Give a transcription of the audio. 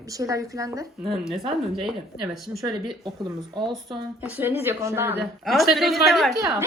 Bir şeyler yüklendi. Ne sandın Ceylin? Evet, şimdi şöyle bir okulumuz olsun. Ya süreniz yok ondan. Şöyle de. 3 dakikamız Aa, süremiz de var. var dedik ya.